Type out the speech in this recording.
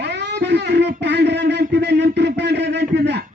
ಕುಂತ್ರು ಪಾಂಡುರಂಗ ಅಂತಿದ್ದ, ನಿಂತರು ಪಾಂಡುರಂಗ ಅಂತಿದ್ದ.